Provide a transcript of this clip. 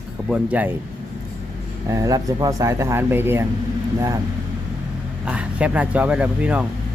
ขบวนใหญ่ รับเฉพาะสายทหารใบแดงนะครับ อ่ะแคปหน้าจอไว้เลยพี่น้อง